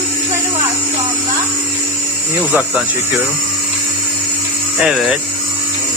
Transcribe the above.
Suları var şu anda. Niye uzaktan çekiyorum? Evet.